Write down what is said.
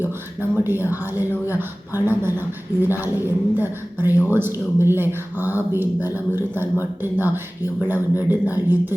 நம்முடைய ஹல்லேலூயா பணபலம், இதனால எந்த பிரயோஜனமும் இல்லை. ஆவியின் பலம் இருந்தால் மட்டும்தான் எவ்வளவு நெடுநாள் யுத்தம்.